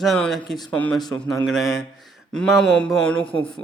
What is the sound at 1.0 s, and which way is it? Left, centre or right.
Speech, centre.